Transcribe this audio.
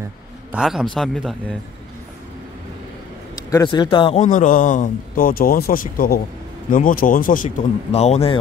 다 감사합니다. 예. 그래서 일단 오늘은 또 좋은 소식도, 너무 좋은 소식도 나오네요.